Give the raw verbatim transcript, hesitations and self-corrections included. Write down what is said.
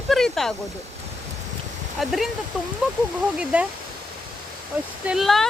ವಿಪರೀತ ಆಗೋದು. ಅದರಿಂದ ತುಂಬ ಕುಗ್ಗಿ ಹೋಗಿದ್ದೆ. ಅಷ್ಟೆಲ್ಲ.